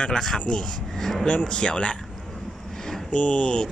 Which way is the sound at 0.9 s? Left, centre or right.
Centre.